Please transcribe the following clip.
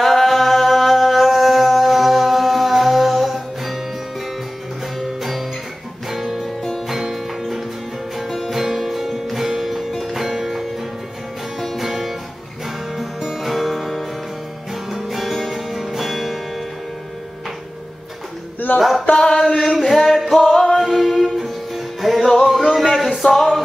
หลับตาลืมเหตุผล ให้โลกเรามีแค่สอง